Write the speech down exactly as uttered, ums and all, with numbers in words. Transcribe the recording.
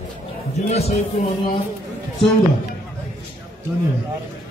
जिल्ला सहितको अनुहार चौध। धन्यवाद।